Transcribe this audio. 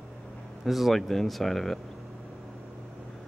This is like the inside of it.